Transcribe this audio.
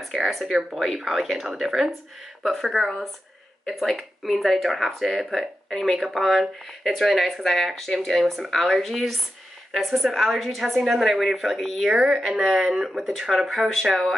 Mascara, so if you're a boy, you probably can't tell the difference. But for girls, it's like means that I don't have to put any makeup on. And it's really nice because I actually am dealing with some allergies. And I was supposed to have allergy testing done that I waited for like a year. And then with the Toronto Pro Show,